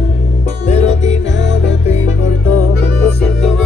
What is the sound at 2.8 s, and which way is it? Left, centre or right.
Music, centre.